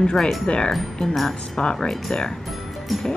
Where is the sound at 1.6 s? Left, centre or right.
Left.